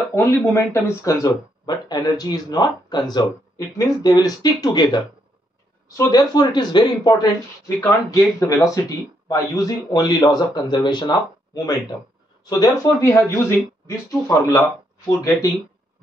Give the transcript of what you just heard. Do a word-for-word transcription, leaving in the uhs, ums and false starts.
Only momentum is conserved, but energy is not conserved. It means they will stick together. So therefore it is very important, we can't get the velocity by using only laws of conservation of momentum. So therefore we have using these two formula for getting.